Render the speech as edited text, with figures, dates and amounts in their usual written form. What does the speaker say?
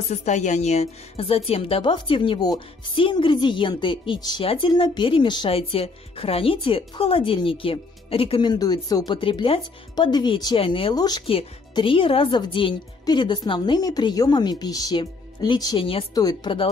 Состояния. Затем добавьте в него все ингредиенты и тщательно перемешайте. Храните в холодильнике. Рекомендуется употреблять по 2 чайные ложки 3 раза в день перед основными приемами пищи. Лечение стоит продолжать.